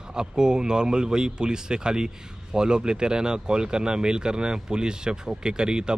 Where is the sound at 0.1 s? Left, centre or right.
Right.